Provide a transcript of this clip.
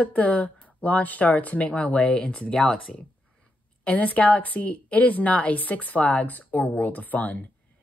Took the launch star to make my way into the galaxy. In this galaxy, it is not a Six Flags or World of Fun.